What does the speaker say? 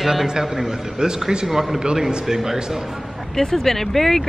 Nothing's happening with it. But it's crazy to walk in a building this big by yourself. This has been a very